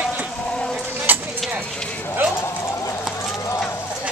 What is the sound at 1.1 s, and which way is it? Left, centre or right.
Vehicle, right.